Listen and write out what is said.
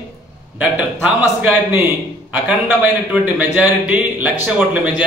Doctor Thomas గారిని అఖండమైనటువంటి majority, 1,00,000 ఓట్ల మెజారిటీ.